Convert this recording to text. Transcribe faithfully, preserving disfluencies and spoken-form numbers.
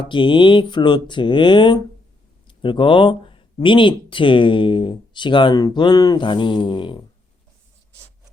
기 float, 그리고 minute 시간 분 단위.